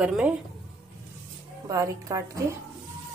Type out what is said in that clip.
में बारीक काट के।